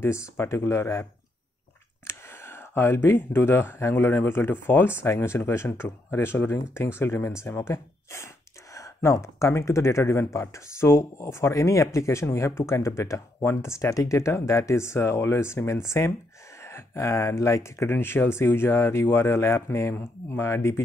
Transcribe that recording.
This particular app. I will be do the AngularEnable equal to false, Angular synchronization true. Rest of the things will remain same. Okay. Now coming to the data driven part. So for any application we have two kind of data. One, the static data, that is always remain same, and like credentials, user, URL, app name, DB.